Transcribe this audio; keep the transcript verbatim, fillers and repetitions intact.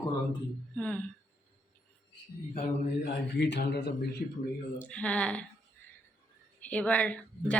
সংক্রান্তি, হুম। সেই কারণে আজকে ঠান্ডাটা বেশি পড়ে গেল। হ্যাঁ, এবার।